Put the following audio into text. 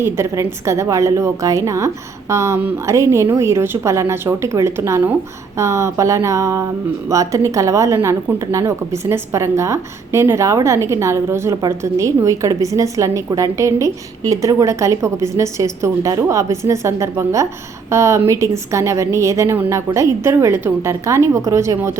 ఇద్దరు ఫ్రెండ్స్ కదా, వాళ్ళలో ఒక ఆయన అరే నేను ఈరోజు పలానా చోటుకి వెళుతున్నాను, పలానా అతన్ని కలవాలని అనుకుంటున్నాను ఒక బిజినెస్ పరంగా, నేను రావడానికి 4 రోజులు పడుతుంది, నువ్వు ఇక్కడ బిజినెస్లన్నీ కూడా అంటే అండి వీళ్ళిద్దరు కూడా కలిపి ఒక బిజినెస్ చేస్తూ ఉంటారు. ఆ బిజినెస్ సందర్భంగా మీటింగ్స్ కానీ అవన్నీ ఏదైనా ఉన్నా కూడా ఇద్దరు వెళుతూ ఉంటారు. కానీ ఒకరోజు ఏమవుతుంది.